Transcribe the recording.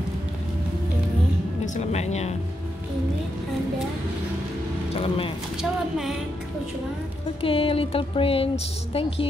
Ini celemeknya. Ini ada celemek. Celemek, lucu banget. Oke, Little Prince, thank you.